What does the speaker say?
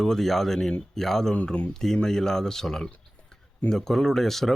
யாதெனின் யாதொன்றும் தீமையில்லாத சொலல். இந்த குறளுடைய சிறப்பு.